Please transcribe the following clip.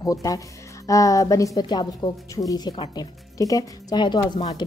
होता है, बनिस्बत कि आप उसको छुरी से काटें, ठीक है। चाहे तो आजमा के।